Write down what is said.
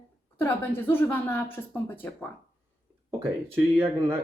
która będzie zużywana przez pompę ciepła. Ok, czyli jak